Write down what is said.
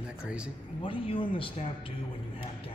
Isn't that crazy? What do you and the staff do when you have